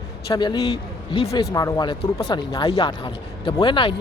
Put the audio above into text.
Champions League League Phase မှာတော့ကလည်းသူတို့ပိုက်ဆံတွေအများကြီးရထားတယ်။တပွဲနိုင်